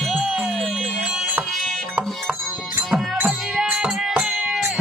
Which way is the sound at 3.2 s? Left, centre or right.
Right.